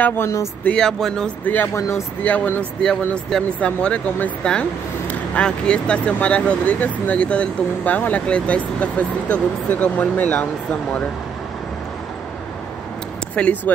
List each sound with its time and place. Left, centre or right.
0.2 s speech: left
0.7 s speech: centre
1.4 s speech: left
1.8 s speech: left
2.2 s speech: left
13.3 s speech: centre